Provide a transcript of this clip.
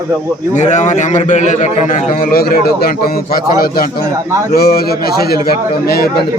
మీరేమో నెంబర్ బేడ్లే పెట్టండి అంటాం, లో గ్రేడ్ వద్దు అంటాం, పచ్చలు వద్దు అంటాం, రోజు మెసేజ్లు పెట్టడం, మేము ఇబ్బంది.